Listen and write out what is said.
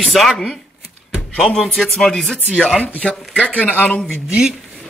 Ich sagen, schauen wir uns jetzt mal die Sitze hier an. Ich habe gar keine Ahnung, wie die